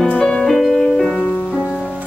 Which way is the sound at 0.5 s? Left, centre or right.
Centre.